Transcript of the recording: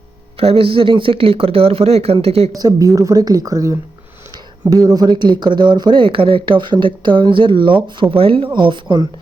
Privacy সেটিংসে click করে দেওয়ার পরে এখান থেকে ভিউর উপরে ক্লিক করে দিবেন। ভিউর উপরে ক্লিক করে দেওয়ার পরে এখানে একটা অপশন দেখতে পাবেন যে lock profile of on.